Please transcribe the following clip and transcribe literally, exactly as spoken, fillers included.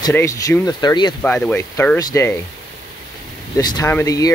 Today's June the thirtieth, by the way, Thursday. This time of the year.